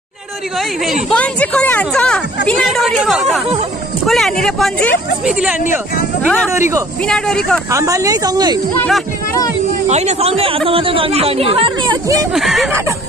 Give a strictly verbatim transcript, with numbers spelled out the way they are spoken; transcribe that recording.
बिना डोरीको है फेरि। पन्जी कसले हान्छ? बिना डोरीको। कसले हान्ने रे पन्जी? स्मृतिले हान्ने हो। बिना डोरीको। बिना डोरीको। हाम फाल्ने है सँगै। होइन, सँगै हातमा मात्रै जाने।